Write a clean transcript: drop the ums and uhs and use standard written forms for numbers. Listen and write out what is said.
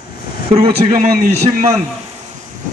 그리고 지금은 20만.